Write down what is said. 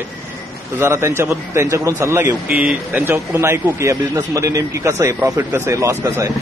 तर जरा त्यांच्याकडून सल्ला घेऊ की त्यांच्याकडून ऐकू की या बिझनेसमध्ये नेमकी कसं आहे, प्रॉफिट कसं आहे, लॉस कसं आहे.